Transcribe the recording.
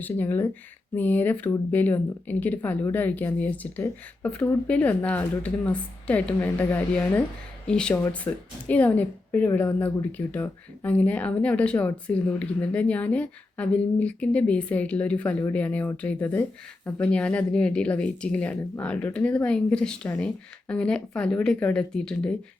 പക്ഷേ ഞങ്ങൾ നേരെ ഫ്രൂട്ട് ബേയിൽ വന്നു. എനിക്കൊരു ഫലൂഡ കഴിക്കാമെന്ന് വിചാരിച്ചിട്ട്. അപ്പോൾ ഫ്രൂട്ട് ബേയിൽ വന്ന ആൾറൂട്ടിന് മസ്റ്റായിട്ടും വേണ്ട കാര്യമാണ് ഈ ഷോർട്സ്. ഇതവൻ എപ്പോഴും ഇവിടെ വന്നാൽ കുടിക്കും കേട്ടോ. അങ്ങനെ അവനവിടെ ഷോർട്സ് ഇരുന്ന് കുടിക്കുന്നുണ്ട്. ഞാൻ അവിൽ മിൽക്കിന്റെ ബേസ് ആയിട്ടുള്ള ഒരു ഫലൂഡയാണ് ഓർഡർ ചെയ്തത്. അപ്പോൾ ഞാൻ അതിന് വേണ്ടിയുള്ള വെയിറ്റിങ്ങിലാണ്. ആൾറൂട്ടിന് ഇത് ഭയങ്കര ഇഷ്ടമാണ്. അങ്ങനെ ഫലൂഡയൊക്കെ അവിടെ എത്തിയിട്ടുണ്ട്.